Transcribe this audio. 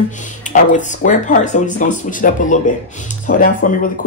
Or with square parts, so we're just gonna switch it up a little bit. So hold down for me really quick.